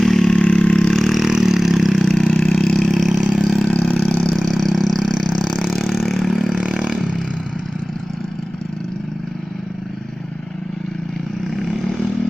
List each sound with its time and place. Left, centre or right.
0.0 s vehicle: centre
0.3 s vehicle: centre
0.8 s vehicle: centre
1.2 s vehicle: centre
2.2 s vehicle: centre
3.2 s vehicle: centre
3.7 s vehicle: left
4.1 s vehicle: centre
5.4 s vehicle: centre
6.3 s vehicle: centre
11.5 s vehicle: centre